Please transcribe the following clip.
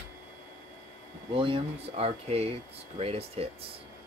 Williams Arcades Greatest Hits.